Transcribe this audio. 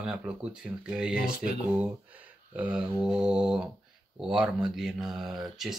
Mi-a plăcut fiindcă este cu o armă din